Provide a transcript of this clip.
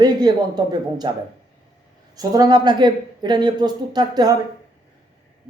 গিয়ে গন্তব্যে পৌঁছাবেন। সুতরাং আপনাকে এটা নিয়ে প্রস্তুত থাকতে হবে।